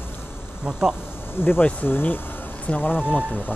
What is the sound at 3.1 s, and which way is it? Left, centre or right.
Speech, left.